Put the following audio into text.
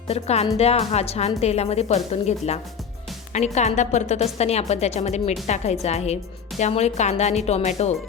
तर कांदा हा छान तेलामध्ये परतून घेतला आणि कांदा परतत असताना आपण त्याच्यामध्ये मीठ टाकायचं आहे, त्यामुळे कांदा आणि टोमॅटो.